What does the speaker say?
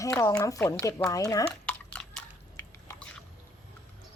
ให้รองน้ำฝนเก็บไว้นะ